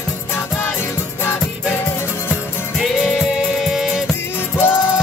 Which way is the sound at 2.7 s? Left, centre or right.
Centre.